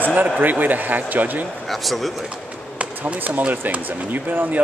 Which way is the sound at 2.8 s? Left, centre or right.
Right.